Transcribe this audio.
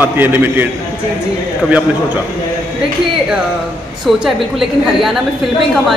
आती है लिमिटेड। जी। कभी आपने सोचा? देखिए, सोचा है बिल्कुल, लेकिन हरियाणा में फिल्में कम।